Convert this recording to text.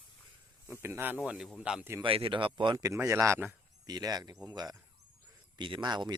มันเป็นหน้าโน่นนี่ผมดำทิมไว้ที่เดียวครับเพราะมันเป็นไม้ยราบนะปีแรกนี่ผมก็ ปีที่มาผมมี